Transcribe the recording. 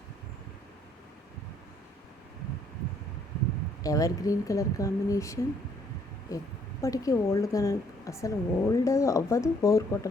Ever green colour combination, ఎప్పటికీ ఓల్డ్గా అసలు old అవ్వదు, బోర్ కొట్టదు.